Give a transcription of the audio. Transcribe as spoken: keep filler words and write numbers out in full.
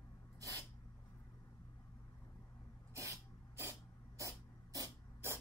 (no speech)